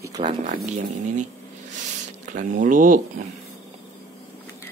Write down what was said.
Iklan lagi yang ini nih, iklan mulu.